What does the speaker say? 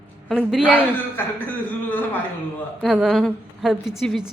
உனக்கு பிரியாணி. கரெக்டாக வாய் விழுவா. அதான், அது பிச்சு பிச்சு.